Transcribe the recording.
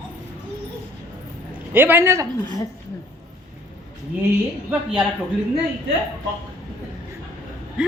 ए बाई ना, ये ये बघ, याला ठोकलीत ना इथे.